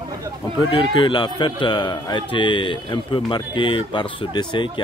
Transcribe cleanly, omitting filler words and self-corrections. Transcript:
On peut dire que la fête a été un peu marquée par ce décès qui